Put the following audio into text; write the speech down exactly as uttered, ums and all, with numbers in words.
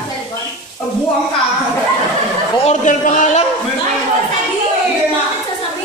Ah, buwang ka! O-order pa nga lang. Bakit sasabihin? Bakit sasabihin?